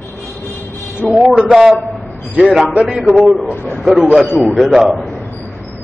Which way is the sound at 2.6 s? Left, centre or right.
Right.